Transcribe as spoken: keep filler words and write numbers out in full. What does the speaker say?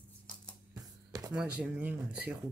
Moi, j'aime bien ces rouleaux.